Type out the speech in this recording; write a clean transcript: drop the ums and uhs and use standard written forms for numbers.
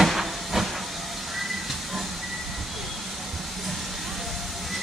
(no speech)